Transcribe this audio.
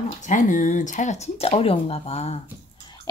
자기는 자기가 진짜 어려운가 봐.